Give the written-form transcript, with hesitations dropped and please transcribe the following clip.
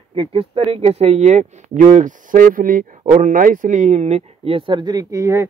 कि किस तरीके से ये जो सेफली और नाइसली हमने ये सर्जरी की है।